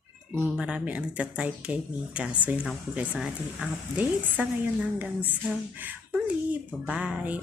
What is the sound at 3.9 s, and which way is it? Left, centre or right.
A woman's voice, right.